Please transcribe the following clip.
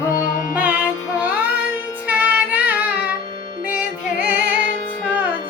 বাঁধন ছাড়া বেঁধেছ।